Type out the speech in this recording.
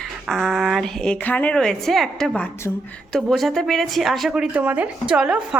আর এখানে রয়েছে একটা বাথরুম। তো বোঝাতে পেরেছি আশা করি তোমাদের। চলো।